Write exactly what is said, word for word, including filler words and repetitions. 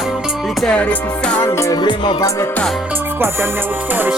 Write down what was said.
Litery pisane, rymowane tak, składane utwory.